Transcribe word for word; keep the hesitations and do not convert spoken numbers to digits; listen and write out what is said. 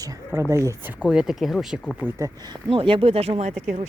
Продається. В кого є такі гроші, купуйте. Ну, якби навіть у мене такі гроші.